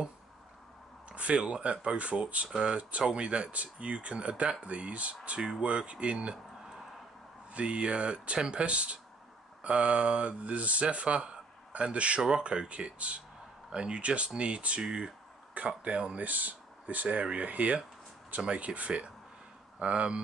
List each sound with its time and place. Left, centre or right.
1.1 s speech: right
7.5 s speech: right
15.5 s speech: right